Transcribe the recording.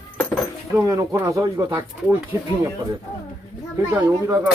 수동해 놓고 나서 이거 다 all keeping 해버려요. 그러니까 여기다가.